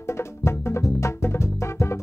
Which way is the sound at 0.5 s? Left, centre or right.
Left.